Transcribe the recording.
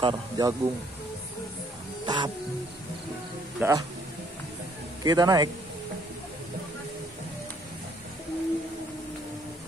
Jagung. Mantap. Udah, kita naik.